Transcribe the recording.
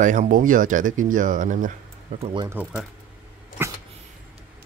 Đây 24 giờ chạy tới kim giờ anh em nha, rất là quen thuộc ha.